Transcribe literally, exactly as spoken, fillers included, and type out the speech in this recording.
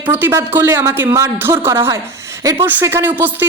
প্রতিবাদ করলে আমাকে মারধর করা হয়। এরপর সেখানে উপস্থিত।